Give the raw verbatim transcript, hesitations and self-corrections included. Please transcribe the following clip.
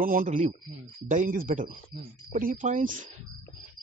Don't want to live. Dying is better. But he finds.